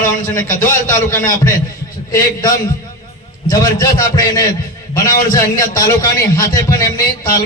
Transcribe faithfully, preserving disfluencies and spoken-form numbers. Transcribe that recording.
છે અને કદવાલ તાલુકાને આપણે એકદમ જબરજસ્ત આપણે એને બનાવવાનું છે. અન્ય તાલુકાની હાથે પણ એમની.